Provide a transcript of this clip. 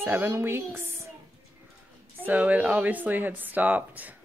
7 weeks. So it obviously had stopped.